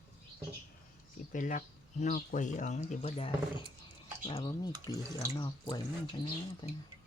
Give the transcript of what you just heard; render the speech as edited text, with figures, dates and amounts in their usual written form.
สิไปลักนอกกล้วยอองสิบ่ได้ ว่าบ่มีปีสิเอานอกกล้วยมันพะนะพะนะ